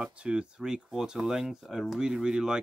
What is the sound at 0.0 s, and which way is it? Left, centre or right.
Speech, right.